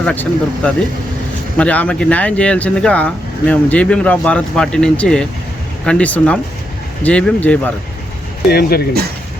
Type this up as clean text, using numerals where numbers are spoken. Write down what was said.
రక్షణ దొరుకుతుంది. మరి ఆమెకి న్యాయం చేయాల్సిందిగా మేము జై భీమరావు భారత్ పార్టీ నుంచి ఖండిస్తున్నాం. జై భీమ్, జై భారత్. ఏం జరిగింది?